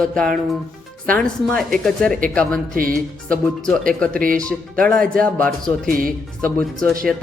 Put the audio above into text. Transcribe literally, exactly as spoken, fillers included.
ત્રાણું, સાણસમાં એક હજાર એકાવનથી ચૌદસો એકત્રીસ, તળાજા બારસોથી ચૌદસો.